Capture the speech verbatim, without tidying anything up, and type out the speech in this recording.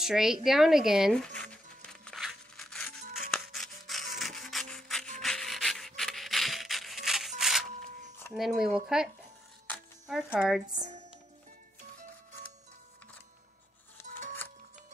Straight down again. And then we will cut our cards.